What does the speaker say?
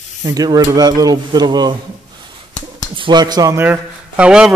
And get rid of that little bit of a flex on there. However,